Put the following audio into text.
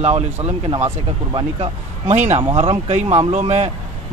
अलैहि वसल्लम के नवासे का कुर्बानी का महीना। मुहर्रम कई मामलों में